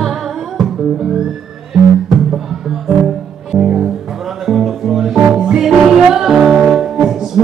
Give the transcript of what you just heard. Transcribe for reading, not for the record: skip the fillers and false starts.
Baby, you're.